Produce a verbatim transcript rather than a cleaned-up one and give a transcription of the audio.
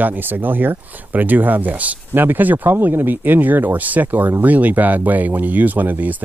Got any signal here, but I do have this. Now, because you're probably gonna be injured or sick or in really bad way when you use one of these.